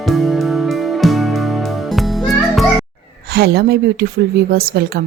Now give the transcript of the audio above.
Hello my beautiful viewers, welcome.